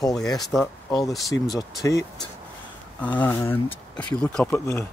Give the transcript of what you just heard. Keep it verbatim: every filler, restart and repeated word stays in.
Polyester, all the seams are taped, and if you look up at the